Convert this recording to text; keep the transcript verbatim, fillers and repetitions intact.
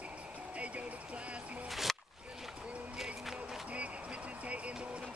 Hey yo, the fly smart in the room, yeah, you know it's me. Bitches hating on them.